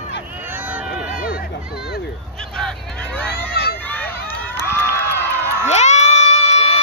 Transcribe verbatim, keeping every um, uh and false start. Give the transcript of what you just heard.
That was earlier. Yeah!